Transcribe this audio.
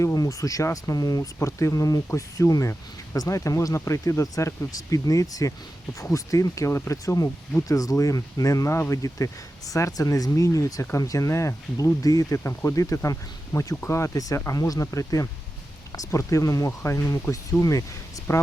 Сучасному спортивному костюмі. Ви знаєте, можна прийти до церкви в спідниці, в хустинки, але при цьому бути злим, ненавидіти, серце не змінюється, кам'яне, блудити, там, ходити, там, матюкатися, а можна прийти в спортивному охайному костюмі,